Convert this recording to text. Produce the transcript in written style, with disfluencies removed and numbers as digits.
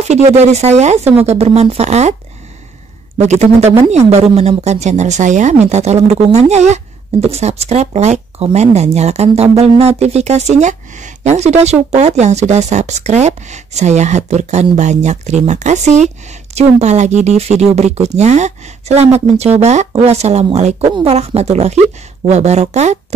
Video dari saya, semoga bermanfaat. Bagi teman-teman yang baru menemukan channel saya, minta tolong dukungannya ya untuk subscribe, like, komen, dan nyalakan tombol notifikasinya. Yang sudah support, yang sudah subscribe, saya haturkan banyak terima kasih. Jumpa lagi di video berikutnya. Selamat mencoba. Wassalamualaikum warahmatullahi wabarakatuh.